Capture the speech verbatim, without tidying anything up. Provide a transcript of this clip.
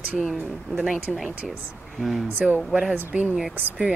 In the nineteen nineties. Mm. So what has been your experience?